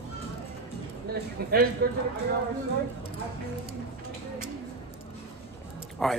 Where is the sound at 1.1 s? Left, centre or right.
Right.